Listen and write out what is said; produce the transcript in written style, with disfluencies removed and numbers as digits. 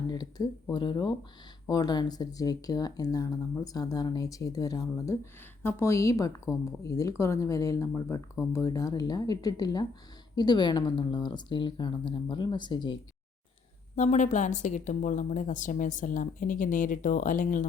എടുത്ത് ഓരോരോ ഓർഡർ അനുസരിച്ച് വെക്കുക എന്നാണ് നമ്മൾ സാധാരണയായി ചെയ്തു വരാറുള്ളത്. അപ്പോൾ ഈ ബഡ് കോംബോ ഇതിൽ കുറഞ്ഞ വിലയിൽ നമ്മൾ ബഡ് കോംബോ ഇടാറില്ല, ഇട്ടിട്ടില്ല. ഇത് വേണമെന്നുള്ളവർ സ്ക്രീനിൽ കാണുന്ന നമ്പറിൽ മെസ്സേജ് അയക്കും. നമ്മുടെ പ്ലാന്റ്സ് കിട്ടുമ്പോൾ നമ്മുടെ കസ്റ്റമേഴ്സെല്ലാം എനിക്ക് നേരിട്ടോ അല്ലെങ്കിൽ.